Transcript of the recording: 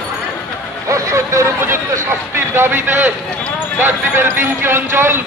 ধর্ষকদের উপযুক্ত শাস্তির দাবিতে কাকদ্বীপের তিনটি অঞ্চল।